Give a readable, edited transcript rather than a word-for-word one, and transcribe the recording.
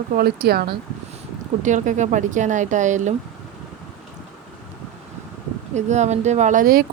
ക്വാളിറ്റിയാണ്. കുട്ടികൾക്കൊക്കെ പഠിക്കാനായിട്ടായാലും ഇത് അവന്റെ വളരെ.